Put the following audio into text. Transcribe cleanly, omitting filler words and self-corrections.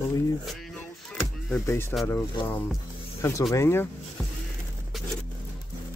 Believe. They're based out of Pennsylvania.